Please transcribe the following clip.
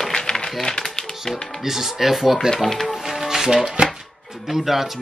Okay, so this is A4 paper. So to do that,